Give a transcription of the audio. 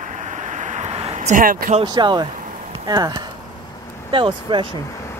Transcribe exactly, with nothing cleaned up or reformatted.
To have cold shower. Ah, that was refreshing.